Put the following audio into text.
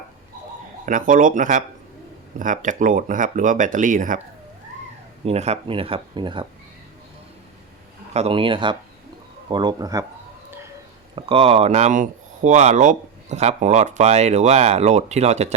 นะขั้วลบนะครับ จากโหลดนะครับ หรือว่าแบตเตอรี่นะครับ นี่นะครับนี่นะครับนี่นะครับ เข้าตรงนี้นะครับ ขั้วลบนะครับ แล้วก็นำขั้วลบนะครับของหลอดไฟหรือว่าโหลดที่เราจะ